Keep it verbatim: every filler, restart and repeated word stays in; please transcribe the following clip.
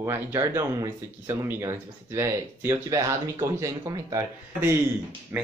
Air Jordan um esse aqui, se eu não me engano. Se você tiver, se eu tiver errado, me corrija aí no comentário. De